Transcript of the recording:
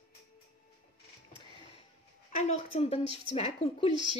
Alors تنظن شفت معكم كلشي.